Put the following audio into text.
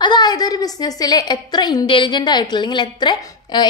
അതായത് ഒരു ബിസിനസ്സിലെ എത്ര ഇന്റലിജന്റ് ആയിട്ടുള്ള അല്ലെങ്കിൽ എത്ര